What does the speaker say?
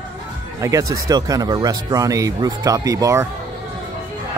I guess it's still kind of a restaurant-y, rooftop-y bar.